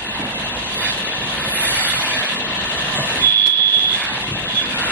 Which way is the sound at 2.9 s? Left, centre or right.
Left.